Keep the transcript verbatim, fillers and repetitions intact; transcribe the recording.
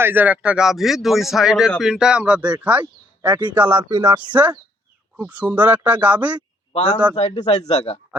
সাইজের একটা গাভী, দুই অনেক বড় গাভী। সাইডের পিনটা আমরা দেখাই, একই কালার পিন আসছে। খুব সুন্দর একটা গাভী। বাম সাইড সাইড জায়গা।